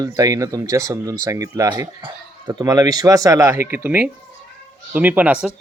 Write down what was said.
ताईनं तुमच्या समजून सांगितलं आहे, तर तुम्हाला विश्वास आला आहे की तुम्ही पण असंच.